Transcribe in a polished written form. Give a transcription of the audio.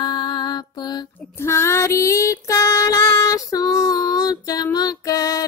आप। थारी कला सो चमक।